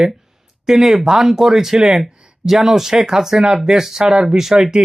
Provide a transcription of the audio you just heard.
তিনি ভান করেছিলেন যেন শেখ হাসিনার দেশ ছাড়ার বিষয়টি।